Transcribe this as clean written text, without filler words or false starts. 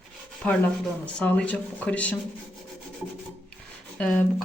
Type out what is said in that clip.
Parlaklığını sağlayacak bu karışım. Bu